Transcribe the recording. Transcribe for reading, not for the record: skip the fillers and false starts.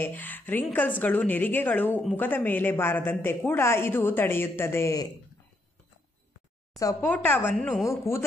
ರಿಂಕಲ್ಸ್ಗಳು, ನೆರಿಗೆಗಳು ಮುಖದ ಮೇಲೆ ಬಾರದಂತೆ ಕೂಡ ಇದು ತಡೆಯುತ್ತದೆ. ಸಪೋಟಾವನ್ನು ಕೂದಲ.